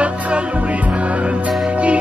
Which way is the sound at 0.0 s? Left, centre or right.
Right.